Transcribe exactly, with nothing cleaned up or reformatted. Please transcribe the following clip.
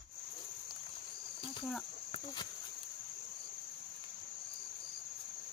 Thôi là.